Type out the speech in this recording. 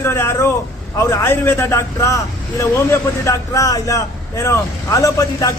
ಯಾರು? ಅವ್ರು ಆಯುರ್ವೇದ ಡಾಕ್ಟ್ರಾ, ಇಲ್ಲ ಹೋಮಿಯೋಪತಿ ಡಾಕ್ಟ್ರಾ, ಇಲ್ಲ ಏನೋ ಆಲೋಪತಿ ಡಾಕ್ಟರ್?